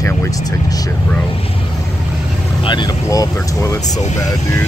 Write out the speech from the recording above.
Can't wait to take a shit, bro. I need to blow up their toilets so bad, dude.